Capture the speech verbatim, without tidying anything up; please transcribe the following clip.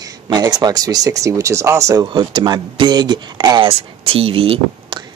My Xbox three sixty, which is also hooked to my big ass T V.